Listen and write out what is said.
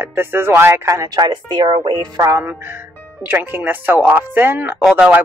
This is why I kind of try to steer away from drinking this so often, although I